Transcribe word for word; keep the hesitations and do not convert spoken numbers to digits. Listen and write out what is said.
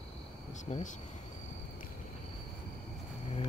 That's nice.